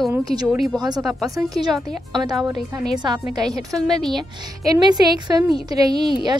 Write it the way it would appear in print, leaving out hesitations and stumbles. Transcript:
दोनों की जोड़ी बहुत ज़्यादा पसंद की जाती है। अमिताभ और रेखा ने साथ में कई हिट फिल्में दी हैं। इनमें से एक फिल्म रही।